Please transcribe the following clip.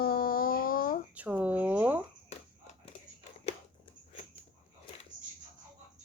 조.